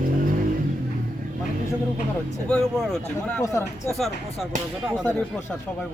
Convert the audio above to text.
মানে কৃষকের উপকার হচ্ছে। উপকার হচ্ছে, মানে প্রচার হচ্ছে। প্রচার করার জন্য। প্রচারই প্রসার সবাই।